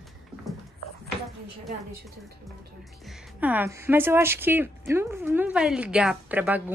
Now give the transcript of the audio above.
Dá pra enxergar? Deixa eu tentar mostrar aqui. Ah, mas eu acho que não vai ligar pra bagunça.